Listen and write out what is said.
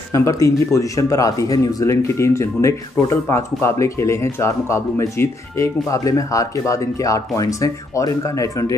Number 3 की position पर आती है न्यूजीलैंड की टीम, जिन्होंने टोटल 5 मुकाबले खेले हैं, 4 मुकाबलों में जीत, एक मुकाबले में हार के बाद इनके 8 पॉइंट्स हैं और इनका नेट रन।